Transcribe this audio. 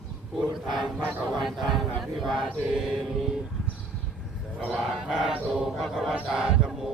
Buddhaṃ bhagavantaṃ abhivādemi. Svākkhāto bhagavatā dhammo.